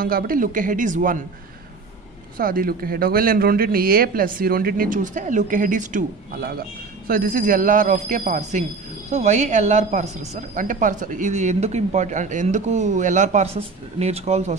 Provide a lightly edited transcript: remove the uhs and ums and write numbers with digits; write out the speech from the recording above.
కాబట్టి look ahead is 1. So అది look head. ఒకవేళ నేను రెండింటిని ఏ ప్లస్ ఈ రెండింటిని చూస్తే look head is 2 అలాగా. So this is LR of K parsing. So why LR parser sir అంటే, పార్సర్ ఇది ఎందుకు ఇంపార్టెంట్, ఎందుకు ఎల్ఆర్ పార్సర్స్ నేర్చుకోవాల్సి?